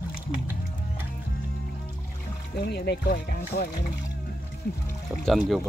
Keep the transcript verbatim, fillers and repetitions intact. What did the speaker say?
เดี๋ยวอยากได้ก้อยกลางก้อยเลย กับจันอยู่